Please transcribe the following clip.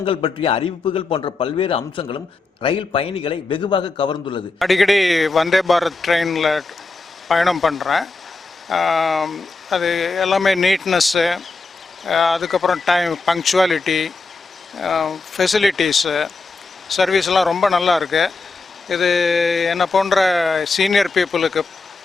பற்றிய அறிவிப்புகள் போன்ற பல்வேறு அம்சங்களும் ரயில் பயணிகளை வெகுவாக கவர்ந்துள்ளது. அடிக்கடி வந்தே பாரத் ட்ரெயினில் பயணம் பண்ணுறேன். அது எல்லாமே நீட்னஸ்ஸு, அதுக்கப்புறம் time punctuality, facilities, சர்வீஸ்லாம் ரொம்ப நல்லா இருக்குது. இது என்னை போன்ற சீனியர் பீப்புளுக்கு.